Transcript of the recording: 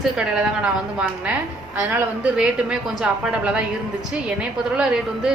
கடையில் தாங்க நான் வந்து வாங்கினேன். அதனால வந்து ரேட்டுமே கொஞ்சம் அஃபோர்டபுளாக தான் இருந்துச்சு. என்னை பொறுத்தவரை ரேட் வந்து